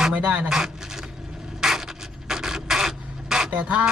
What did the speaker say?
ไม่ได้นะครับ แต่ถ้า